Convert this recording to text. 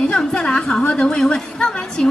一下我们再来好好的问一问。那我们来请。